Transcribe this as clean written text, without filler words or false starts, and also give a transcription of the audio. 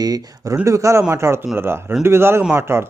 రెండు విధాలుగా మాట్లాడుతున్నారా, రెండు విధాలుగా మాట్లాడుతున్నాడు.